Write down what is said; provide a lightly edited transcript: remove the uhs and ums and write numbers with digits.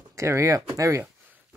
There we go. There we go.